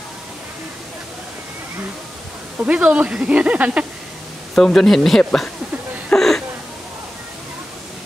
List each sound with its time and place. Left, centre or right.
2.6 s speech: centre
4.6 s speech: centre
6.1 s a sound: centre